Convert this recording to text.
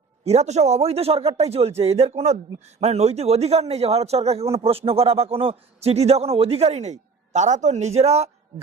এরা তো সব অবৈধ সরকারটাই চলছে, এদের কোনো মানে নৈতিক অধিকার নেই যে ভারত সরকারকে কোনো প্রশ্ন করা বা কোনো চিঠি দেওয়া কোনো অধিকারই নেই। তারা তো নিজেরা।